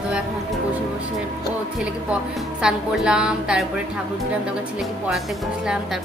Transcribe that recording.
তো এখন একটু বসে বসে ও ছেলেকে স্নান করলাম, তারপরে ঠাকুর দিলাম, তারপরে ছেলেকে পড়াতে বসলাম। তারপর।